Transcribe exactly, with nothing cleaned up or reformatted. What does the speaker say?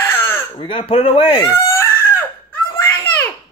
We gotta put it away. I want it.